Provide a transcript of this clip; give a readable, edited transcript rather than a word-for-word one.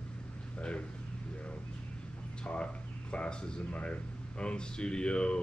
I've, taught classes in my own studio.